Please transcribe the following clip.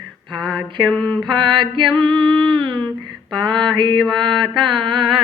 భాగ్యం భాగ్యం పాహి.